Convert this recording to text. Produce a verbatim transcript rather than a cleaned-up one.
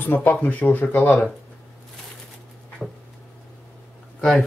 Вкусно пахнущего шоколада. Кайф.